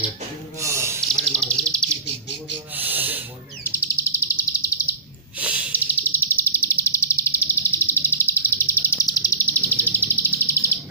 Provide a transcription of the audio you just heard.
Marè maghrib, subuh, ada boleh.